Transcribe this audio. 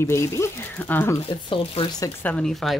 Baby. It sold for $6.75.